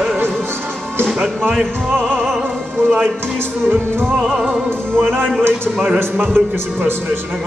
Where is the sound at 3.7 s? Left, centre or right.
Right.